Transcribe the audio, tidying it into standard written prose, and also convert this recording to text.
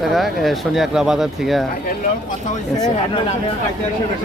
টাকা শনির আখড়া বাজার থেকে কিনছে।